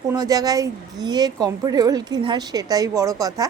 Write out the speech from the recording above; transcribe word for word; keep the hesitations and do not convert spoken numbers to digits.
কোনো জায়গায় গিয়ে কমফোর্টেবল কি না সেটাই বড় কথা।